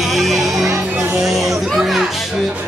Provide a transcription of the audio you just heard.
Of all the great ships.